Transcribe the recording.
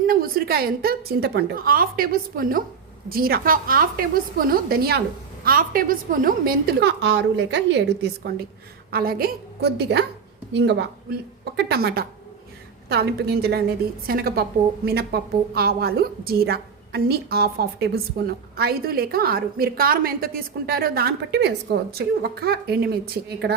చిన్న ఉసిరికాయ ఎంత చింతపండు, half table spoon జీరా, half table spoon ధనియాలు, half table spoon మెంతులు, 6 లేక 7 తీసుకోండి. అలాగే కొద్దిగా ఇంగువ, ఒక టమాటా, తాలింపు గింజలు అనేది శనగపప్పు, మినప్పప్పు, ఆవాలు, జీరా అన్నీ half half table spoon, 5 లేక 6. మీరు కారం ఎంత తీసుకుంటారో దాన్ని బట్టి వేసుకోవచ్చు. ఒక ఎండుమిర్చి ఇక్కడ.